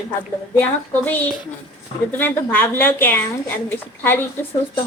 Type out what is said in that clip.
ভাবলো যে আমার কবি যে তুমি এত ভাবলেও কেন, আর বেশি খালি একটু সুস্থ।